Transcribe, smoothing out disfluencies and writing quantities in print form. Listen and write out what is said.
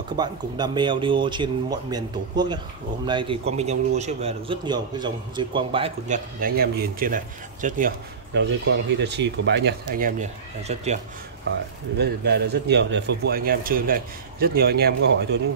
Các bạn cùng đam mê audio trên mọi miền Tổ quốc nhé. Hôm nay thì Quang Minh Audio sẽ về được rất nhiều cái dòng dây quang bãi của Nhật để anh em nhìn trên này, rất nhiều dòng dây quang Hitachi của bãi Nhật anh em nhỉ, rất nhiều. Về được rất nhiều để phục vụ anh em chơi hôm nay. Rất nhiều anh em có hỏi tôi những.